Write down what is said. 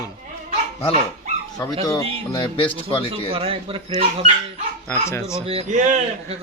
ভালো, সবই তো মানে বেস্ট কোয়ালিটি। একবারে ফ্রেশ ভাবে। আচ্ছা আচ্ছা।